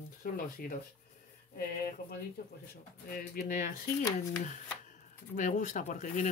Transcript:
Son los hilos. Como he dicho, pues eso, viene así, me gusta porque viene.